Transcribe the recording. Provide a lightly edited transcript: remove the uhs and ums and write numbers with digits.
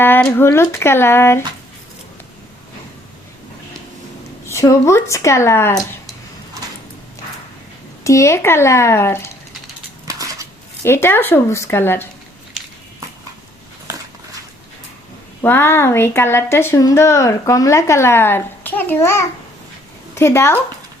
হলুদ কালার, সবুজ কালার, টিয়ে কালার, এটাও সবুজ কালার। ওয়াও, এই কালারটা সুন্দর, কমলা কালার। দাও।